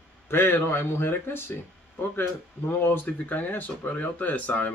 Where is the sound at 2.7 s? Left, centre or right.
Left.